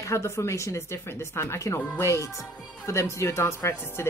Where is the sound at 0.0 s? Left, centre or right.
Left.